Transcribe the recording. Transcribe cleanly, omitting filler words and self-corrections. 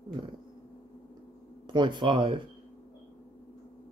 0.5.